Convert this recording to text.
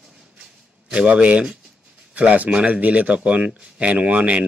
এভাবে plus minus দিলে তখন N1 N।